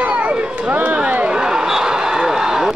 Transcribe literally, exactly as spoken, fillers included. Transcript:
Run.